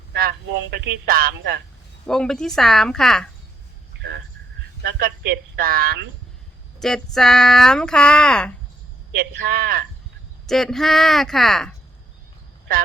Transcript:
ค่ะ วงไปที่3ค่ะ วงไปที่3ค่ะ ค่ะ แล้วก็73 73ค่ะ 75 75ค่ะ